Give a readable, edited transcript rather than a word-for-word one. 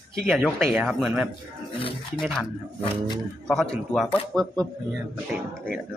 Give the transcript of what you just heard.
ขี้เกียจยกเตะครับเหมือนแบบ คิดไม่ทันครับ พอเขาถึงตัวปุ๊บปุ๊บปุ๊บอย่างเงี้ยมาเตะเตะ